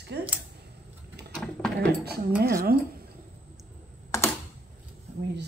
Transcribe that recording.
Good. All right, so now let me just